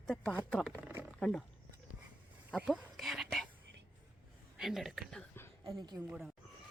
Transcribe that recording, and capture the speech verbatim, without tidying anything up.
പാത്രം കണ്ടോ? അപ്പോൾ കയറട്ടെ, വേണ്ടെടുക്കേണ്ടത്. എനിക്കും കൂടെ.